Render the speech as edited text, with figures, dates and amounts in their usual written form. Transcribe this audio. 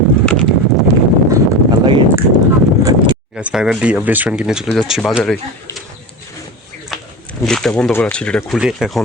ভালো লাগে। Finally best ফ্রেন্ডকে নিয়ে চলে যাচ্ছি বাজারে। গেটটা বন্ধ করা ছিল, এটা খুলে এখন।